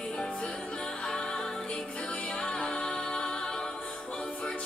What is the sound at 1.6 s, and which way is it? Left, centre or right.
Music, left.